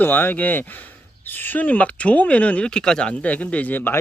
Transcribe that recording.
만약에 순이 막 좋으면은 이렇게까지 안 돼. 근데 이제.